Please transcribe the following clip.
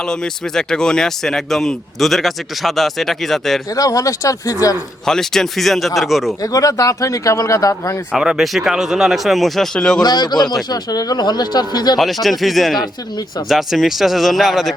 কালো মিসমিস একটা গরু নিয়ে আসছেন, একদম দুধের কাছে একটু সাদা আছে, এটা কি জাতের? এটা হলস্টার ফ্রিজিয়ান। হলস্টেইন ফ্রিজিয়ান জাতের গরু। এগুলো দাঁত হয়নি, কেবল গা দাঁত ভাঙিছে। আমরা বেশি কালো জন্য অনেক সময় মহিষ অস্ট্রেলীয় গরু কিন্তু বলে থাকি। এগুলো হলস্টার ফ্রিজিয়ান। হলস্টেইন ফ্রিজিয়ান জার্সির মিক্স আছে। জার্সি মিক্সড আছে জন্য আমরা।